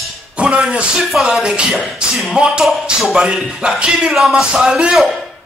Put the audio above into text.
Kuna wenye sifa za Laodikia, si moto sio baridi, lakini la masalio.